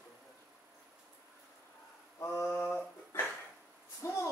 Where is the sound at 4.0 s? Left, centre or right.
Left.